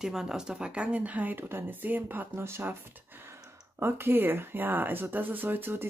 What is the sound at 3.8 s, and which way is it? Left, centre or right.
Speech, right.